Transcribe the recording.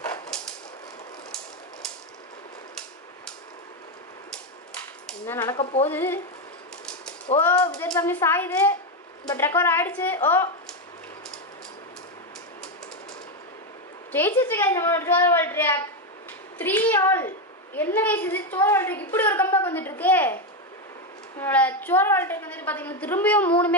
என்ன நடக்க போகுது? ஓ, விஜய் ஃபேமிலி சாயுது, பட் ரெக்கவர் ஆயிடுச்சு. ஓ, ஜெயிச்சிருச்சு guys நம்மளோட சோழ வாழ் ட்ராக் 3-all. என்ன கைஸ் இது, சோழ வாழ் ட்ராக் இப்படி ஒரு கம்பேக் வந்துட்டு இருக்கு. நம்மளோட சோழ வாழ் ட்ராக் வந்துட்டு பார்த்தீங்கன்னா திரும்பியும் 3மே.